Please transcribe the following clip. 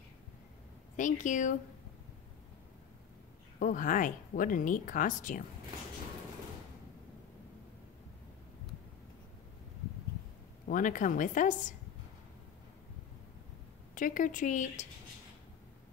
Thank you. Oh, hi. What a neat costume. Want to come with us? Trick or treat.